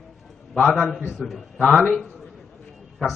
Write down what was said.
బాధ అనిపిస్తుంది. కానీ.